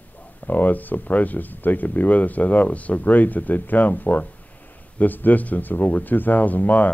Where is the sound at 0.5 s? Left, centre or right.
Left.